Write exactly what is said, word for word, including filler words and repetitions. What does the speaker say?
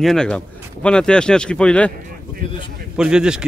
Nie nagram. U pana te jaśniaczki po ile? Po dwie dyszki.